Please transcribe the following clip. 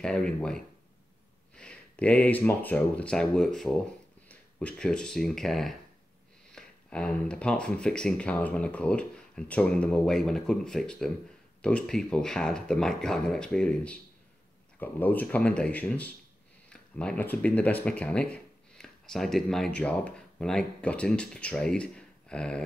Caring way. The AA's motto that I worked for was courtesy and care. And apart from fixing cars when I could and towing them away when I couldn't fix them, those people had the Mike Gardner experience. I got loads of commendations. I might not have been the best mechanic, as I did my job when I got into the trade.